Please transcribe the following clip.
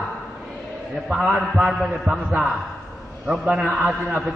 Ini pahlawan-pahlawan bangsa. Rabbana atina fid.